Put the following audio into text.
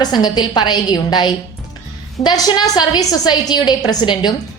പ്രസംഗത്തിൽ പറയുകയുണ്ടായി. ദർശന സർവീസ് സൊസൈറ്റിയുടെ പ്രസിഡന്റും